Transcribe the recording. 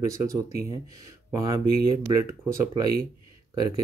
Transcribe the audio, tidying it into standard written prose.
Vessels होती हैं वहाँ भी ये ब्लड को सप्लाई करके।